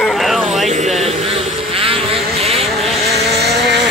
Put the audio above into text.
I don't like this.